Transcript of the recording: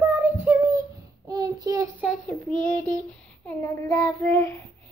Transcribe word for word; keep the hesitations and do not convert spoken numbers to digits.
Brought it to me, and she is such a beauty, and I love her.